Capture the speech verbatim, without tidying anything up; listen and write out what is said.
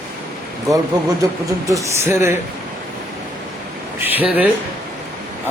গল্প গুজব পর্যন্ত সেরে সেরে।